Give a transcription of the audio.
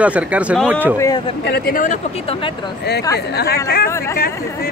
Acercarse mucho. Fíjese, que lo tiene unos poquitos metros. Casi, no casi, casi, sí.